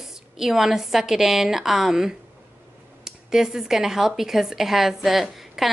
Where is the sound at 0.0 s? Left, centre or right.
Centre.